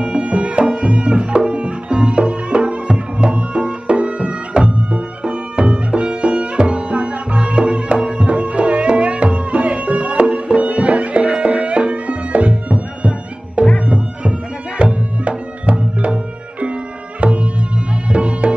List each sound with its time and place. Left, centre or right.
0.0 s music: right
13.8 s bagpipes: right
14.8 s music: right
17.2 s music: right